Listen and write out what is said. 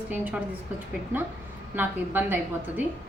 Screen shot తీసుకొచ్చి పెట్టినా నాకు ఇబ్బంది అయిపోతుంది.